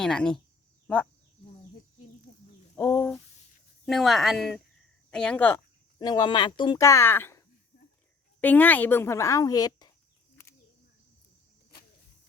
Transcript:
นี่นะนี่ บ่ โอ้ นึกว่าอัน อันหยังก็นึกว่าหมากตุ้มกา ไปง่ายเบิ่งเพิ่นว่าเอ้าเฮ็ด